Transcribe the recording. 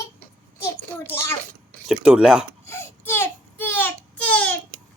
เจ็บตูดแล้ว เจ็บตูดแล้ว เจ็บเจ็บเจ็บ